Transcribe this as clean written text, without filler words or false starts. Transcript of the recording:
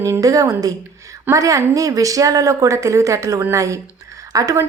నిండుగా ఉంది. మరి అన్ని విషయాలలో కూడా తెలివితేటలు ఉన్నాయి. అటువంటి